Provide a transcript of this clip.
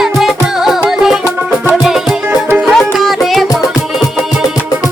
যে জ্বলি, ওরে এই দুঃখ কারে বলি।